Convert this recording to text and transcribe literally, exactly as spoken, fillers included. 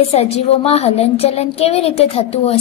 સજીવોમાં હલનચલન કેવી રીતે થતું હશે?